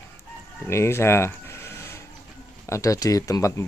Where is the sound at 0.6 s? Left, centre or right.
Left.